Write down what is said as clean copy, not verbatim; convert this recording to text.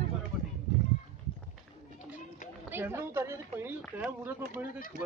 કેમનું તારી પૈણી કયા મુહૂર્તમાં પૈણી કઈ ખબર.